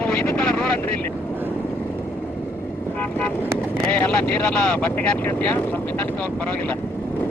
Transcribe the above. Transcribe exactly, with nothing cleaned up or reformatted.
ಇದು colour road ಅಂದ್ರೆ ಇಲ್ಲಿ. ಏ, ಎಲ್ಲ ನೀರೆಲ್ಲ ಬಟ್ಟೆಗೆ ಹಾಕ್ತಿರ್ತೀಯ, ಸ್ವಲ್ಪ ನಿಧಾನಕ್ಕೆ ಹೋಗಿ, ಪರವಾಗಿಲ್ಲ.